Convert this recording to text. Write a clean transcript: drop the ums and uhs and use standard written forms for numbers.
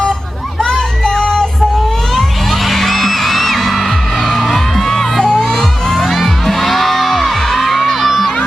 ได้แก่สี